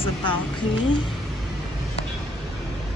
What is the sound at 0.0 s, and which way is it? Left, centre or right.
Speech, centre.